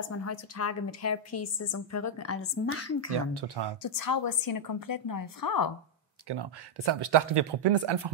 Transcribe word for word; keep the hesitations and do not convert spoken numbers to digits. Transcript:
Was man heutzutage mit Hairpieces und Perücken alles machen kann. Ja, total. Du zauberst hier eine komplett neue Frau. Genau. Deshalb, ich dachte, wir probieren das einfach.